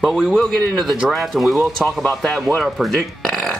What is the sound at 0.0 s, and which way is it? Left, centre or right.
Speech, centre.